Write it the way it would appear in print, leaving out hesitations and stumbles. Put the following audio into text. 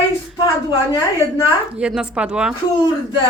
I spadła, nie? Jedna? Jedna spadła. Kurde.